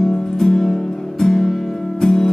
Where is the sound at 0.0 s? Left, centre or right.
Centre.